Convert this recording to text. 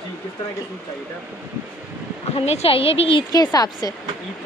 जी, किस तरह के सूट चाहिए थे आपको? हमें चाहिए भी ईद के हिसाब से। ईद।